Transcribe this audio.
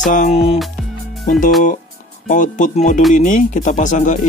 Pasang untuk output modul ini kita pasang ke